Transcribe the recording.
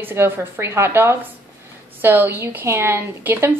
Ago for free hot dogs. So you can get them.